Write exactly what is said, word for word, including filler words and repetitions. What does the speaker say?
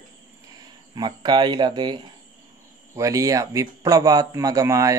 മക്കായിലത് വലിയ വിപ്ലവാത്മകമായ.